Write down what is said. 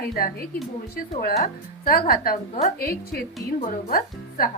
आहे की 216 चा घातांक 1/3 बरोबर 6.